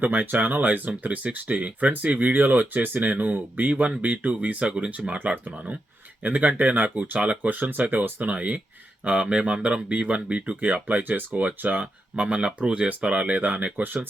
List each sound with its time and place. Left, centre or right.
0.0 s speech: right